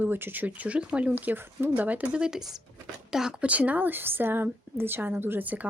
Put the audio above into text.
Чуть-чуть чужих малюнків. Ну, давайте дивитись. Так, починалось все, звичайно, дуже цікаво.